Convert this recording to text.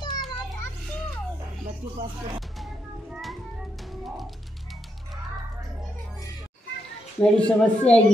मेरी समस्या।